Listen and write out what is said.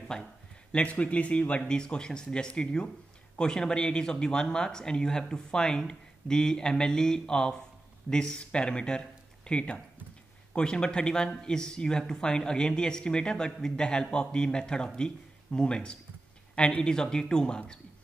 5. Let's quickly see what these questions suggested you. Question number 8 is of the 1 marks and you have to find the MLE of this parameter theta. Question number 31 is you have to find again the estimator, but with the help of the method of the moments, and it is of the 2 marks.